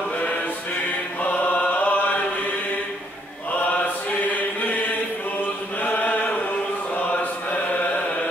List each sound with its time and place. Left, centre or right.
1.2 s chant: left
4.6 s chant: left